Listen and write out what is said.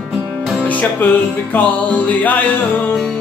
The shepherd we call the Iron.